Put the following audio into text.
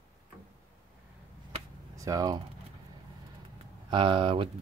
So, with